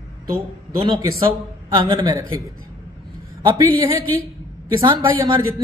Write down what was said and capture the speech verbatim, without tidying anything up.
तो दोनों के शव आंगन में रखे हुए थे। अपील यह है कि किसान भाई हमारे जितने।